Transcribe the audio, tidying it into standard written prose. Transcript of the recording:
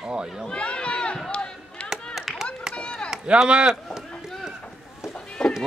Oh, jammer. Jammer.